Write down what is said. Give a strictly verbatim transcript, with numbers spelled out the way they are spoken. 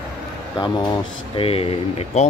Estamos en Econ.